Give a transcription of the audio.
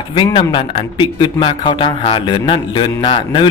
ဝဵင်းၼမ်ႉလၼ်ႈ ဢၼ်ပိၵ်ႉဢိုတ်းမႃး ၶၢဝ်းတၢင်း 5 လိူၼ်ၼၼ်ႉ လိူၼ်ၼႃႈ ၼႂ်း